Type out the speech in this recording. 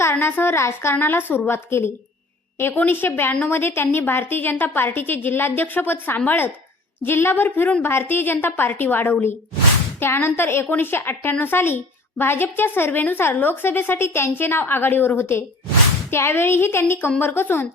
कारणासह राजकारणाला सुरुवात केली. 1992मध्ये त्यांनी भारतीय जनता पार्टीचे जिल्हाध्यक्षपद सांभाळत जिल्हाभर फिरून भारतीय जनता पार्टी वाढवली. त्यानंतर 1998 साली भाजपच्या सर्वेनुसार लोकसभेसाठी त्यांचे नाव आघाडीवर होते. त्यावेळीही त्यांनी कंबर कसून.